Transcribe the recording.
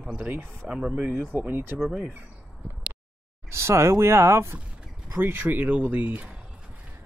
Underneath and remove what we need to remove. So we have pre-treated all the